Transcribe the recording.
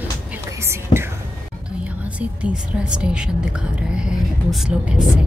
मिल गई सीट। तो यहाँ से तीसरा स्टेशन दिखा रहा है ओस्लो।